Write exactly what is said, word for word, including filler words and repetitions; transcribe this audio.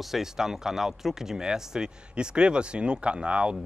Você está no canal Truque de Mestre, inscreva-se no canal.